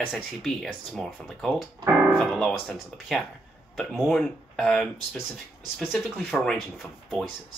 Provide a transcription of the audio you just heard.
SATB as it's more often called, for the lowest ends of the piano, but more specifically for arranging for voices.